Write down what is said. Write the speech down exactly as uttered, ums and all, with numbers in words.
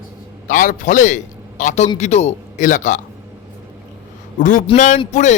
তার ফলে আতঙ্কিত এলাকা। রূপনারায়ণপুরে।